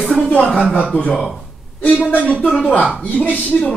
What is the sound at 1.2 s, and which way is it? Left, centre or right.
Speech, centre.